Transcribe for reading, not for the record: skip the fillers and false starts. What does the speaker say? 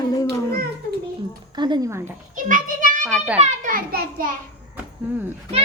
കഥ ഇനി വേണ്ട, പാട്ടാണ്.